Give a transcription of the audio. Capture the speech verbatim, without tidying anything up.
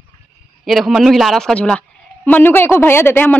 ये देखो मन्नू हिला रहा उसका झूला। मन्नू को एक और भैया देते हैं।